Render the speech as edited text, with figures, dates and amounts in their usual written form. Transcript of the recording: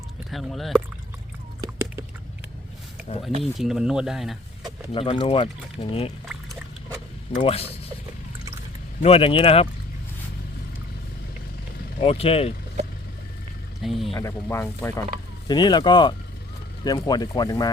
กระแทกลงมาเลยโอ้อันนี้จริงๆแล้วมันนวดได้นะ แล้วก็นวดอย่างนี้ นวด นวดอย่างนี้นะครับ โอเค นี่ อ่ะเดี๋ยวผมวางไว้ก่อน ทีนี้เราก็เตรียมขวดอีกขวดหนึ่งมา